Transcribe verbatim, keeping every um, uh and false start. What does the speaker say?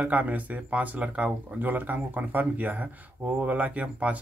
लड़का में से पांच लड़का जो लड़का हमको कन्फर्म किया है वो बोला कि हम पाँच।